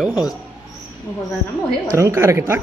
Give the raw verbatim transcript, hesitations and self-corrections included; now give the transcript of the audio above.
É o Rosa. O Rosa já morreu. Trancaram que tá.